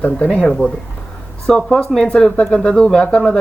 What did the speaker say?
ಅಂತಲೇ ಹೇಳ್ಬೋದು. So first ಮೇನ್ಸಲ್ಲಿ ಇರ್ತಕ್ಕಂಥದ್ದು ವ್ಯಾಕರಣದ.